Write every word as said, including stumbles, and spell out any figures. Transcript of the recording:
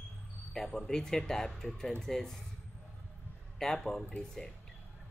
Tap on reset app preferences, tap on reset.